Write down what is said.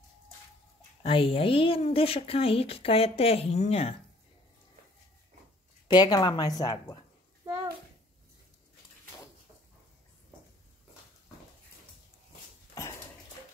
Aí, não deixa cair, que cai a terrinha. Pega lá mais água. Não.